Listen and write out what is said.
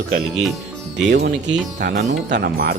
కలిగి దేవునికి తనను తన